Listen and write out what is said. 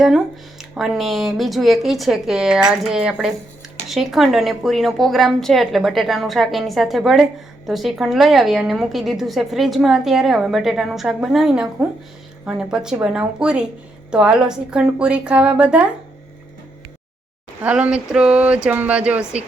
અને બીજું એક એ છે કે આજે આપણે શ્રીખંડ અને પૂરીનો પ્રોગ્રામ છે, એટલે બટેટાનું શાક એની સાથે ભળે, તો શ્રીખંડ લઈ આવી અને મૂકી દીધું છે ફ્રીજમાં અત્યારે. હવે બટેટાનું શાક બનાવી નાખું અને પછી બનાવું પૂરી. તો હાલો શ્રીખંડ પૂરી ખાવા બધા. હાલો મિત્રો, જમવા. જો.